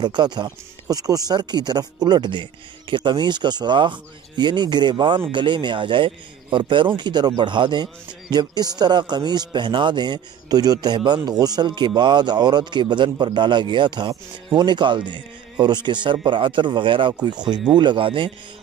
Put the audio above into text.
रखा था उसको सर की तरफ उलट दें कि कमीज़ का सुराख यानी गिरेबान गले में आ जाए और पैरों की तरफ बढ़ा दें। जब इस तरह कमीज़ पहना दें तो जो तहबंद गुस्ल के बाद औरत के बदन पर डाला गया था वो निकाल दें और उसके सर पर अतर वगैरह कोई खुशबू लगा दें।